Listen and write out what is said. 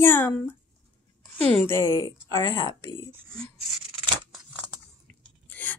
Yum. They are happy.